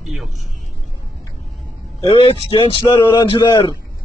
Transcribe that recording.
İyi olur. Evet gençler, öğrenciler.